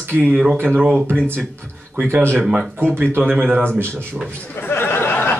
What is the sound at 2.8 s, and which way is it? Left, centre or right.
Speech, right.